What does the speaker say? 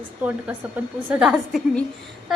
तोंड कसं पण पुसत असते मी. तर.